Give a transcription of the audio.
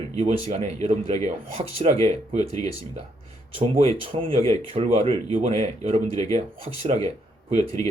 이번 시간에 여러분들에게 확실하게 보여드리겠습니다. 정보의 초능력의 결과를 이번에 여러분들에게 확실하게 보여드리겠습니다.